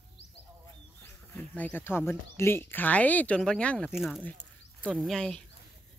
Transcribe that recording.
นี่ใบกระท่อมเพิ่นหลิขายจนบ่ยั่งล่ะพี่น้องเอ้ย ต้นใหญ่